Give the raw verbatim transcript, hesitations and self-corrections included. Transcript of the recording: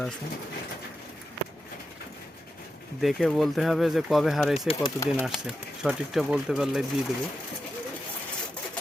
আছে। দেখে বলতে হবে যে কবে হারাইছে, কতদিন আসছে, সঠিকটা বলতে পারলে দিয়ে দেবো।